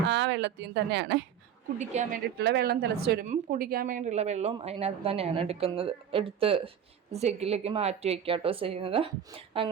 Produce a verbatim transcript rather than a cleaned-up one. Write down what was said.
ആ വെള്ളത്തിൽ തന്നെയാണ് കുടിക്കാൻ വേണ്ടിയിട്ടുള്ള വെള്ളം തിളച്ച് വരുമ്പം കുടിക്കാൻ വേണ്ടിയിട്ടുള്ള വെള്ളവും അതിനകത്ത് തന്നെയാണ് എടുക്കുന്നത്. എടുത്ത് ജഗ്ഗിലേക്ക് മാറ്റി വയ്ക്കുക കേട്ടോ ചെയ്യുന്നത്.